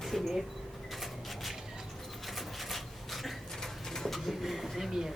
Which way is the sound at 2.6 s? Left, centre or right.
Centre.